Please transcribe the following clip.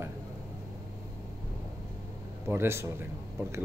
Por eso lo tengo, porque